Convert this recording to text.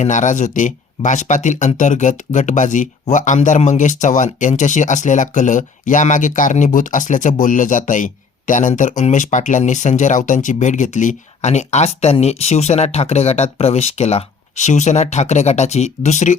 नाराज होते. भाजपातील अंतर्गत गटबाजी व आमदार मंगेश चव्हाण यांच्याशी असलेला कलह यामागे कारणीभूत असल्याचं बोललं जात आहे. त्यानंतर उन्मेष पाटलांनी संजय राऊतांची भेट घेतली आणि आज त्यांनी शिवसेना ठाकरे गटात प्रवेश केला. शिवसेना ठाकरे गटाची दुसरी.